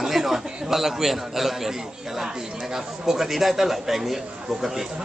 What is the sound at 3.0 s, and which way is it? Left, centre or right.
Speech, centre.